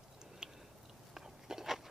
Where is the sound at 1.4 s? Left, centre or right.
Centre.